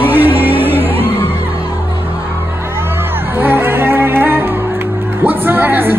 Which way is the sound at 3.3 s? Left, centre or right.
Right.